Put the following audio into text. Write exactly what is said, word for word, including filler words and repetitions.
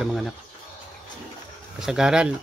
Mga anak. Kasagaran.